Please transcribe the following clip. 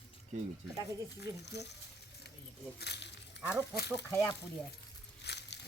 ঠিক আছে। এটা খেয়েছে, সিজে হচ্ছে। আরো কত খায়া পুড়িয়া।